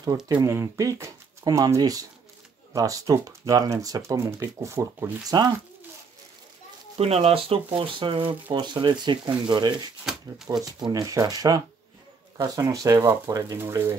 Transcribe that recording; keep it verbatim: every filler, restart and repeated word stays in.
Turtim un pic, cum am zis, la stup doar le înțepăm un pic cu furculița. Până la stup poți să, poți să le ții cum dorești, le poți pune și așa, ca să nu se evapore din uleiul.